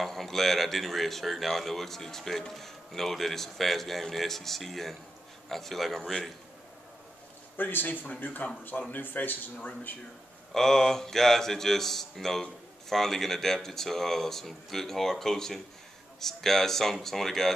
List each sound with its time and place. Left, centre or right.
0.0 s speech: centre
7.5 s speech: left
10.5 s speech: centre